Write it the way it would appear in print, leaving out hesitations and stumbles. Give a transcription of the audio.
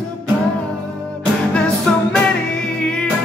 There's so many.